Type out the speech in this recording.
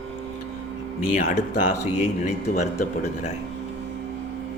நீ அடுத்த ஆசையை நினைத்து வருத்தப்படுகிறாய்.